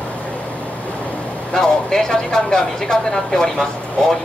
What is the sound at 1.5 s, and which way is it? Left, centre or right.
Speech, centre.